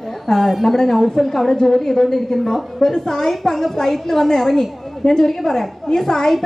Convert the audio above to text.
നമ്മുടെ നൗഫൽക്ക് അവിടെ ജോലി ചെയ്തുകൊണ്ടിരിക്കുമ്പോൾ ഒരു സായിപ്പ് അങ്ങ് ഫ്ലൈറ്റിൽ വന്ന് ഇറങ്ങി. ഞാൻ ചുരുക്കി പറയാം, ഈ സായിപ്പ്.